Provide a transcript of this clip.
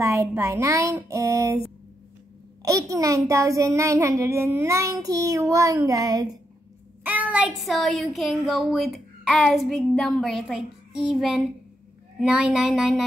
By 9 is 89,991, guys. And like so, you can go with as big numbers, like even 999.